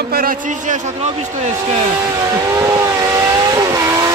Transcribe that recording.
Pera ciśniesz, odrobisz to jeszcze.